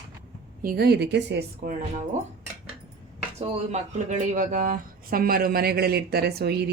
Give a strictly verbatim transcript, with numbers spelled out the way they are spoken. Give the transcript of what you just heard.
ಈಗ ಇದಕ್ಕೆ ಸೇರಿಸ್ಕೊಳ್ಳೋಣ ನಾವು. ಸೊ ಮಕ್ಕಳುಗಳು ಇವಾಗ ಸಮ್ಮರು ಮನೆಗಳಲ್ಲಿ ಇರ್ತಾರೆ. ಸೊ ಈ.